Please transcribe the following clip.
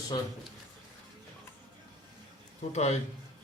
Tutaj.